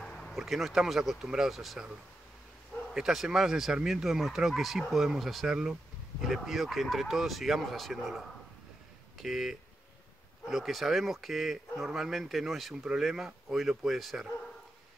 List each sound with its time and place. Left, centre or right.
0.0 s a sound: centre
0.3 s speech: centre
2.9 s speech: centre